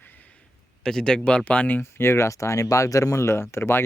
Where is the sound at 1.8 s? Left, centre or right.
Left.